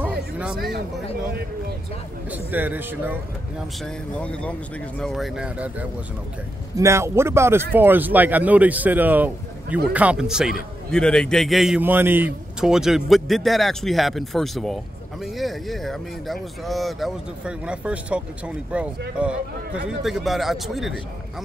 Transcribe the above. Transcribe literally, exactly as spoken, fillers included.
You know what I mean? But, you know, it's a dead issue, you know. You know what I'm saying? Long as, long as niggas know right now that that wasn't okay. Now, what about as far as, like, I know they said uh, you were compensated. You know, they, they gave you money towards it. What, did that actually happen, first of all? I mean, yeah, yeah. I mean, that was uh, that was the first, when I first talked to Tony Bro, because uh, when you think about it, I tweeted it. I'm